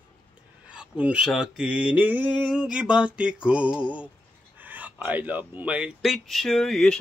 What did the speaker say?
Unsa kining gibati ko? I love my teacher, yes.